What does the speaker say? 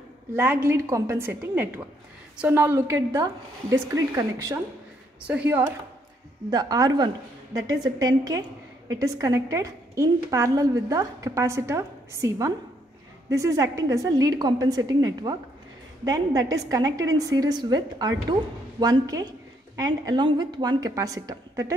Lag lead compensating network. So now look at the discrete connection. So here the R1, that is a 10K, it is connected in parallel with the capacitor C1. This is acting as a lead compensating network. Then that is connected in series with R2 1K and along with one capacitor, that